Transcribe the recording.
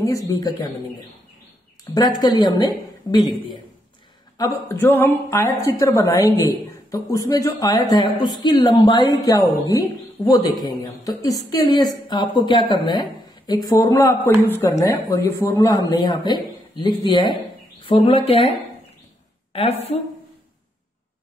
इस बी का क्या मीनिंग है। ब्रेथ के लिए हमने बी लिख दिया है। अब जो हम आयत चित्र बनाएंगे तो उसमें जो आयत है उसकी लंबाई क्या होगी वो देखेंगे हम। तो इसके लिए आपको क्या करना है, एक फॉर्मूला आपको यूज करना है और ये फॉर्मूला हमने यहाँ पे लिख दिया है। फॉर्मूला क्या है, एफ।